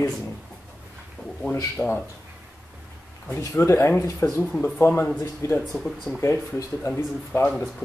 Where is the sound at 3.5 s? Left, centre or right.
Left.